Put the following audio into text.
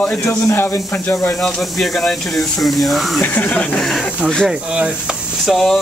It doesn't have in Punjab right now, but we are gonna introduce soon. Okay. Alright. So.